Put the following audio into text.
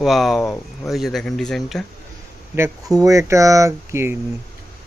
Wow, এই যে দেখেন ডিজাইনটা, এটা খুবই একটা কি।